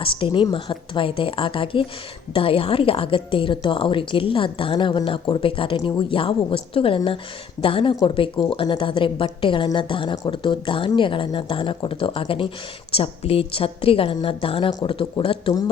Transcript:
ಅಷ್ಟೇ ಮಹತ್ವ ಇದೆ. ಹಾಗಾಗಿ ಯಾರಿಗೆ ಅಗತ್ಯ ಇರುತ್ತೋ ಅವರಿಗೆಲ್ಲ ದಾನವನ್ನು ಕೊಡಬೇಕಾದ್ರೆ ನೀವು ಯಾವ ವಸ್ತುಗಳನ್ನು ದಾನ ಕೊಡಬೇಕು ಅನ್ನೋದಾದರೆ ಬಟ್ಟೆಗಳನ್ನು ದಾನ ಕೊಡೋದು, ಧಾನ್ಯಗಳನ್ನು ದಾನ ಕೊಡೋದು, ಹಾಗೆಯೇ ಚಪ್ಪಲಿ ಛತ್ರಿಗಳನ್ನು ದಾನ ಕೊಡೋದು ಕೂಡ ತುಂಬ.